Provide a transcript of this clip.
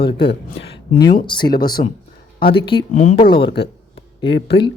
New സിലബസും അതിക്ക് മുമ്പുള്ളവർക്ക് April.